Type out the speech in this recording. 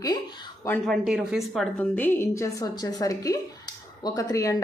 120 rupees పడుతుంది. Inches వచ్చేసరికి ఒక 3.